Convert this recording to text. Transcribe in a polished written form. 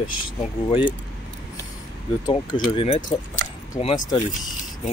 Donc vous voyez le temps que je vais mettre pour m'installer. Donc